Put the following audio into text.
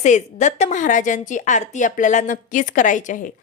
तसेच दत्त महाराजांची आरती आपल्याला नक्कीच करायची आहे.